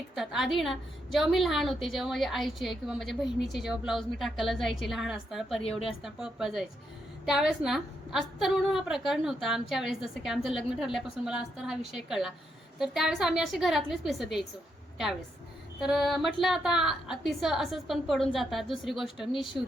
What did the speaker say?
विकतात. आधी ना जेव्हा मी लहान होते, जेव्हा माझ्या आईचे किंवा माझ्या बहिणीचे जेव्हा ब्लाऊज मी टाकायला जायचे लहान असताना, परी एवढे असताना पळपळ जायचे, त्यावेळेस ना अस्तर म्हणून हा प्रकार नव्हता आमच्या वेळेस. जसं की आमचं लग्न ठरल्यापासून मला अस्तर हा विषय कळला, तर त्यावेळेस आम्ही असे घरातलेच पिसं द्यायचो त्यावेळेस. तर म्हटलं आता पिसं असंच पण पडून जातात. दुसरी गोष्ट मी शिवते.